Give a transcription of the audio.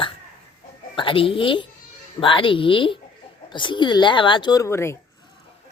வாடி வாடி, பசிக்குதுல்ல, வா சோறு போடுறேன்.